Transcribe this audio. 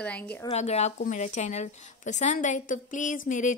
आएंगे। और अगर आपको मेरा चैनल पसंद आए तो प्लीज़ मेरे।